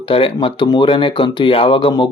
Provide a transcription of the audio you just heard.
ಮತ್ತು ಮೂರನೇ ಕಂತು ಯಾವಾಗ ಮಗು.